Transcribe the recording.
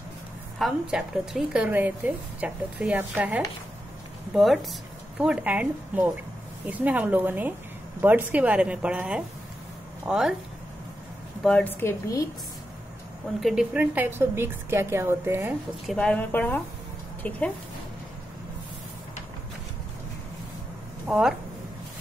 हम चैप्टर 3 कर रहे थे। चैप्टर 3 आपका है birds, food and more. इसमें हम लोगों ने बर्ड्स के बारे में पढ़ा है और बर्ड्स के बीक्स, उनके different types of beaks क्या क्या होते हैं उसके बारे में पढ़ा, ठीक है। और